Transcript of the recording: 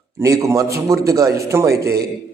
నీకు మనస్ఫూర్తిగా ఇష్టమైతే.